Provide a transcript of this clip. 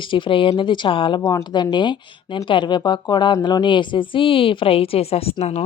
Fry అనేది చాలా బాగుంటుందండి. నేను కరివేపాకు కూడా అందులోనే వేసేసి ఫ్రై చేసేస్తున్నాను.